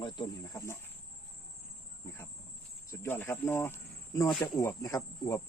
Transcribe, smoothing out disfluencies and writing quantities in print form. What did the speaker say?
200 ต้นนี่นะครับเนาะ นี่ครับ สุดยอดเลยครับนอจะอวบนะครับอวบ